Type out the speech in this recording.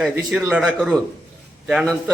कायदेशीर लढा करून त्यानंतर.